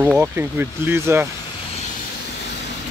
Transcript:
Walking with Lisa.